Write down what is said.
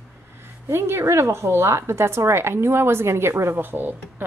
I didn't get rid of a whole lot, but that's all right. I knew I wasn't going to get rid of a whole.